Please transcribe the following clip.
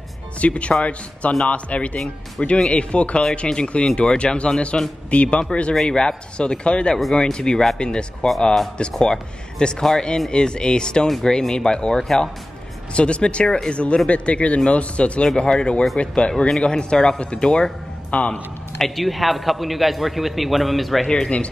Supercharged, it's on NOS, everything. We're doing a full color change, including door jambs on this one. The bumper is already wrapped, so the color that we're going to be wrapping this car in is a stone gray made by Oracal. So this material is a little bit thicker than most, so it's a little bit harder to work with, but we're gonna go ahead and start off with the door. I do have a couple new guys working with me. One of them is right here. His name's